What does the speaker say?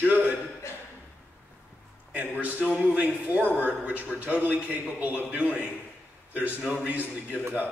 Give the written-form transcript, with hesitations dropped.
Should, and we're still moving forward, which we're totally capable of doing, there's no reason to give it up.